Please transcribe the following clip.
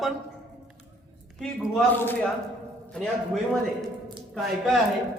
आपण ही गुहा बघूया आणि या गुहेमध्ये काय काय आहे.